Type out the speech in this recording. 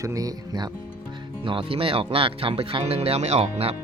ชุดนี้นะครับ หน่อที่ไม่ออกรากชำไปครั้งนึงแล้วไม่ออกนะครับ